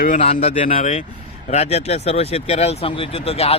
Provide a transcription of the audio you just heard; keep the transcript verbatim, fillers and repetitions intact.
नवीन अंदाज देणार आहे. राज्यातल्या सर्व शेतकऱ्याला सांगू इच्छितो की आज.